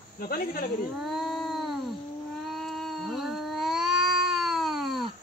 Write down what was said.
না, কানি কিতা লাগে রে?